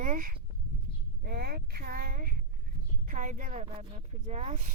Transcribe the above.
Ve kaydan adam yapacağız.